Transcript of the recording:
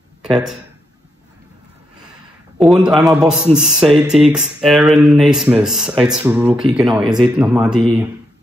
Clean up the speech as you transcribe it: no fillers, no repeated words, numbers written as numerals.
Cat. Und einmal Boston Celtics, Aaron Nesmith als Rookie. Genau, ihr seht nochmal die.